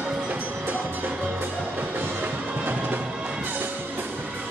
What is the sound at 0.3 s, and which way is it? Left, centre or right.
Music, right.